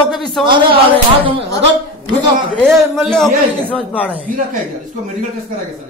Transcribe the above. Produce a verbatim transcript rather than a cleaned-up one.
होकर भी समझ नहीं पा रहे हैं। ये M L A होकर भी नहीं समझ पा रहे हैं। रखा है क्या इसको? मेडिकल टेस्ट करा सर।